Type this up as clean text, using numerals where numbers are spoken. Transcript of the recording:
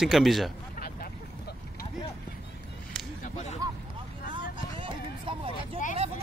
Sin kamiza.